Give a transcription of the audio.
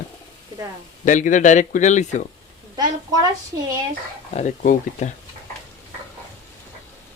ডাল কিতা ডাইরেক্ট করে লইছো? ডাল করা শেষ। আরে কৌ কিতা।